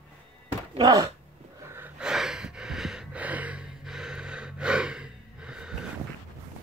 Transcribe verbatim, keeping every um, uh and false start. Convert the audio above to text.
Ah.